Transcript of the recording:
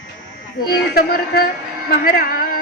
Samarth Maharaj.